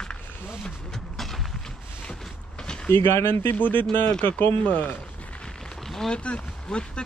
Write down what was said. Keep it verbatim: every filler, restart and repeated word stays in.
И гарантия будет на каком... Ну это вот.